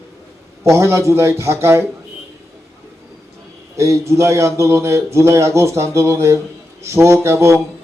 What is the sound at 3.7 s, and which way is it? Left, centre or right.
Speech, right.